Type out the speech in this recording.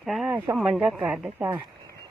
จ้าชมบรรยากาศเด้อจ้า